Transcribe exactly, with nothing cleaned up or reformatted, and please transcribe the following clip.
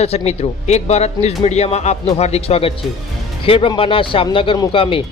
દર્શક મિત્રો, એક ભારત ન્યૂઝ મીડિયામાં આપનું હાર્દિક સ્વાગત છે. ખેડબ્રહ્માના શામનગર મુકામે.